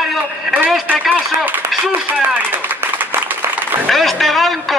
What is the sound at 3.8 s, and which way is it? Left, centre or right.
Speech, centre.